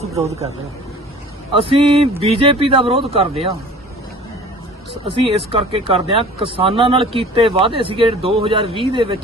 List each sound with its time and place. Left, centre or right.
0.0 s speech: right
1.5 s speech: centre
5.2 s speech: centre